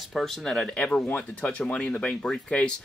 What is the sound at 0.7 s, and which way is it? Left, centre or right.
Speech, centre.